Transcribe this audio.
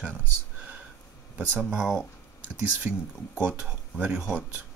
Channels. But somehow this thing got very hot.